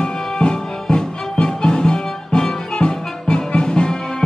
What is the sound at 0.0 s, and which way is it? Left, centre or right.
Music, left.